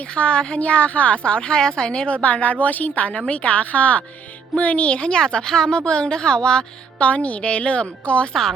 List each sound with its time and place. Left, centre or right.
0.0 s a woman's voice: left
2.2 s a woman's voice: left